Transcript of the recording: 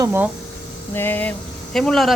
뭐. 네, 대물나라.